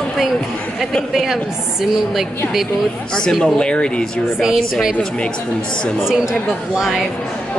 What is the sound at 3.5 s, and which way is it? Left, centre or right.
Speech, centre.